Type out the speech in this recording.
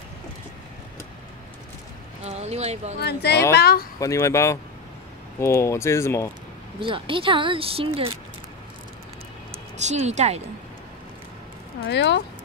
另外一包。换这一包。换另外一包。哦，这是什么？我不知道，哎，它好像是新的，新一代的。哎呦。